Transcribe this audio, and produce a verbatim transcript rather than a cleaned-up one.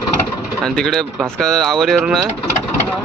आणि तिकडे भास्कर आवरीवर ना.